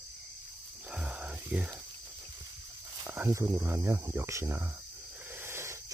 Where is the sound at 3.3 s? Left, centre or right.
Right.